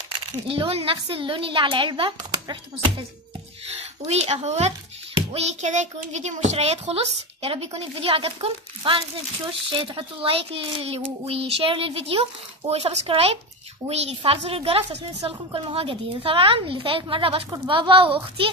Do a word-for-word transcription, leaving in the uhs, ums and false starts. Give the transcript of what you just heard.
اللون نفس اللون اللي على العلبة، ريحته مستفزة. واهوت. وكده يكون فيديو مشتريات خلص. يا رب يكون الفيديو عجبكم، طبعا ما تنسوش تحطوا like و share للفيديو و subscribe وتفعلوا زر الجرس عشان يوصلكم كل ما هو جديد. طبعا لثالث مرة بشكر بابا وأختي.